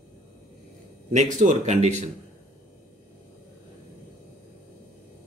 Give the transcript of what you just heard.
Next ஒரு condition.